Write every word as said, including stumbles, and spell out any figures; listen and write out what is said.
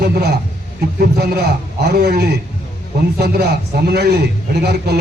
Chikkasandra, Harohalli, Bommasandra, Samanahalli, ಅಡಿಗಾರ್.